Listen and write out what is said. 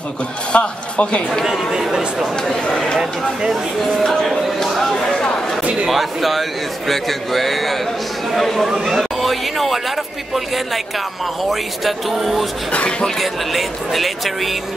Făcut. Ah, ok. Very, very, very strong. And it has. My style is black and gray. And Oh, you know, a lot of people get like Maori tattoos, people get the lettering.